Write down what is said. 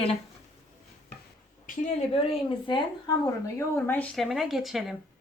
Pileli böreğimizin hamurunu yoğurma işlemine geçelim.